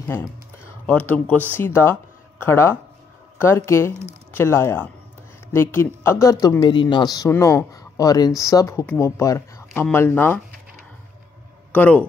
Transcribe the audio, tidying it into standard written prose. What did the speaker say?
हैं और तुमको सीधा खड़ा करके चलाया। लेकिन अगर तुम मेरी ना सुनो और इन सब हुक्मों पर अमल ना करो।